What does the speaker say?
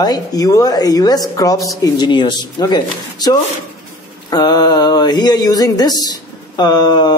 By US Corps engineers. Okay, so here using this.